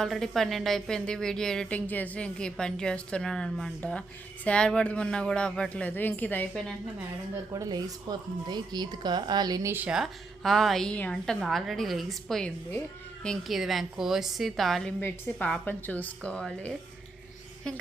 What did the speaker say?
Already 12 అయిపోయింది. Video editing చేసి ఇంక ఈ పని చేస్తున్నాను అనమాట. శారీ పడదామన్నా కూడా అవ్వట్లేదు. ఇంక ఇది అయిపోయిన వెంటనే మేడం గారు కూడా లేచిపోతుంది. గీతిక లినీషా ఈ అంటుంది, ఆల్రెడీ లేచిపోయింది. ఇంక ఇది కోసి తాలింపు పెట్టి పాపను చూసుకోవాలి.